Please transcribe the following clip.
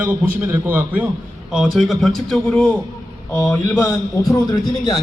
보시면 될 것 같고요. 저희가 변칙적으로 일반 오프로드를 뛰는 게 아니라.